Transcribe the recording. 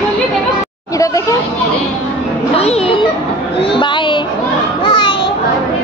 इधर देखो, बाय।